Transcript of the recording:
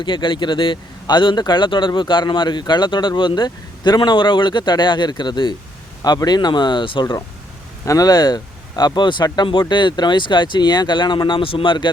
வாழ்க்கையை கழிக்கிறது. அது வந்து கள்ள தொடர்பு காரணமாக இருக்குது. கள்ள தொடர்பு வந்து திருமண உறவுகளுக்கு தடையாக இருக்கிறது அப்படின்னு நம்ம சொல்கிறோம். அதனால் அப்போது சட்டம் போட்டு இத்தனை வயசுக்கு ஆச்சு, ஏன் கல்யாணம் பண்ணாமல் சும்மா இருக்க?